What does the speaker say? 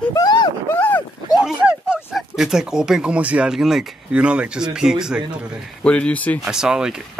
It's like open como si alguien just peeks through there. What did you see? I saw